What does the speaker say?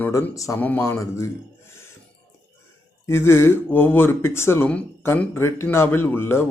சமமானது. இது ஒவ்வொரு பிக்சலும் கண் ரெட்டினாவில் உள்ள